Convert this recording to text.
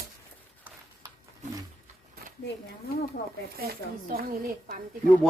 เลขหยังเนาะพ่อ 842 นี่เลขฝันติ อยู่บ